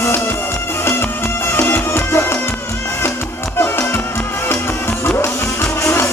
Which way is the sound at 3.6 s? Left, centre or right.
Left.